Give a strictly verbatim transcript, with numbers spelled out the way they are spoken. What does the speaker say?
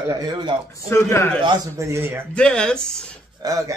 Okay, here we go. So guys, awesome video here. This Okay.